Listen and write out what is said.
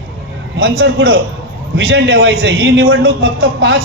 मंचर पुढं विजन ठेवायचं. ही निवडणूक फक्त 5.